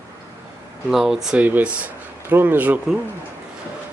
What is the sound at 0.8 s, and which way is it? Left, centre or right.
Speech, centre.